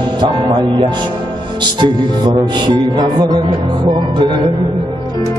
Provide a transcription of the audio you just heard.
Τα μαλλιά σου στη βροχή να βρέχονται.